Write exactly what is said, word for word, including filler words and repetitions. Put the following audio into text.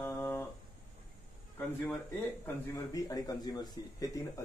Consumer A, consumer B आणि consumer C हे तीन.